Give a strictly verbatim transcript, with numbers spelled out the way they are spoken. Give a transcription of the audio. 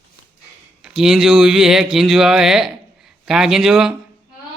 કિંજુ ઊભી હે, કિંજુ આવે હે. કાં કિંજુ?